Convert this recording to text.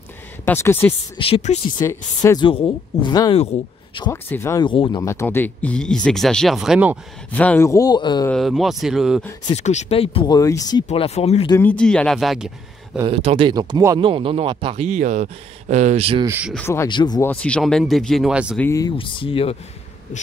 Parce que c'est, je sais plus si c'est 16 euros ou 20 euros. Je crois que c'est 20 euros. Non, mais attendez, ils exagèrent vraiment. 20 euros, moi, c'est ce que je paye pour ici, pour la formule de midi à la vague. Attendez, donc moi, non, non, non, à Paris, faudra que je vois si j'emmène des viennoiseries ou si...